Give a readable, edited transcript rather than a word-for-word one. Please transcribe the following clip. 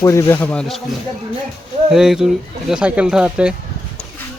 পৰিৱেশ আমাৰ স্কুলত। সেইটো এতিয়া চাইকেল থাকাতে।